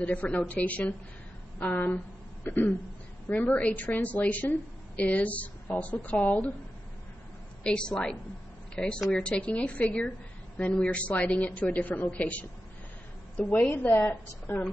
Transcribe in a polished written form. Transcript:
A different notation. Remember, a translation is also called a slide. Okay, so we are taking a figure, and then we are sliding it to a different location. The way that